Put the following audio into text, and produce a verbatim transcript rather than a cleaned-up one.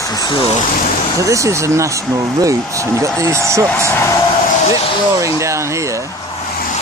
For sure. So this is a national route, and you've got these trucks rip roaring down here.